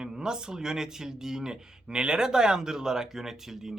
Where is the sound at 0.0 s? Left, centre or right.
Centre.